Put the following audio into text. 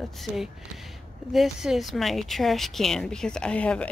Let's see. This is my trash can because I have